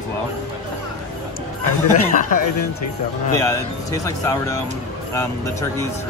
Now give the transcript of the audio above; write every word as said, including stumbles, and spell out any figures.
Well. I didn't, I didn't taste that one. But yeah, it tastes like sourdough. Um, the turkey's